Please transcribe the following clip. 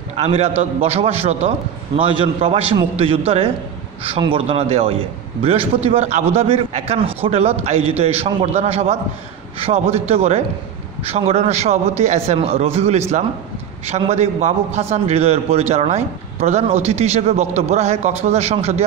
আমিরাতত বসবাসরত নয় জন প্রবাসী মুক্তিযোদ্ধারে সংবর্ধনা দেওয়া অইয়ে। বৃহস্পতিবার আবুধাবির এক্কান হোটেলত আয়োজিত এই সংবর্ধনা সভাত সভাপতিত্ব গরে সংগঠনর সভাপতি এস এম রফিকুল ইসলাম। সাংবাদিক মাহবুব হাসান হৃদয়র পরিচালনায় প্রধান অতিথি হিসেবে বক্তব্য রাখে কক্সবাজার সংসদীয়।